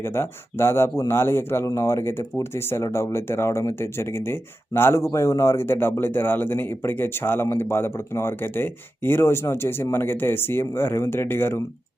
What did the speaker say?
కదా. దాదాపు 4 ఎకరాలు ఉన్న వారికి అయితే పూర్తి స్థాయిలో డబ్బులు అయితే రావడం అయితే జరిగింది. 4 పై ఉన్న వారికి అయితే డబ్బులు అయితే రాలేదని ఇప్పటికే చాలామంది బాధపడుతున్న వారికి అయితే ఈ రోజున వచ్చేసి మనకైతే సీఎం రేవంత్ రెడ్డి గారు.